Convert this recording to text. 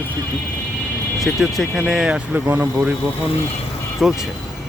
পরিস্থিতি সেটি হচ্ছে এখানে আসলে গণপরিবহন চলছে।